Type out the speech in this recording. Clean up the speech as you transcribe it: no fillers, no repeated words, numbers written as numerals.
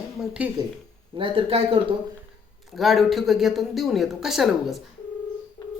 मग ठीक आहे, नाहीतर काय करतो, गाडीवर ठिकं घेतो आणि देऊन येतो, कशाला उगाच.